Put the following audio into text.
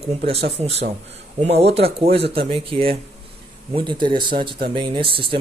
Cumpre essa função. Uma outra coisa também que é muito interessante também nesse sistema.